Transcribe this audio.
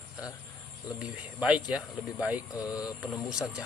Lebih baik ya, lebih baik penembusan cahaya.